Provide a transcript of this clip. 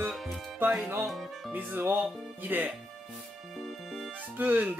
1杯の水を入れ、スプーン。